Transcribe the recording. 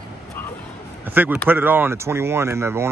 I think we put it all in the 21 and the